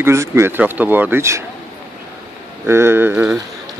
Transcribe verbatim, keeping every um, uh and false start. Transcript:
Gözükmüyor etrafta bu arada hiç. Ee,